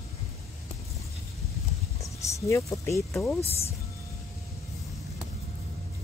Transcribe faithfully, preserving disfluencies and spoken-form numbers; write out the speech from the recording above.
New potatoes.